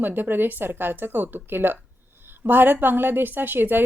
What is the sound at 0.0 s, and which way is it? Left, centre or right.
A woman's voice, right.